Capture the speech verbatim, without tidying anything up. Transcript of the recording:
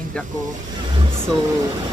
Ako. So,